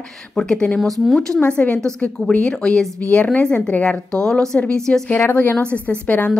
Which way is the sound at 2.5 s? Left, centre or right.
Centre.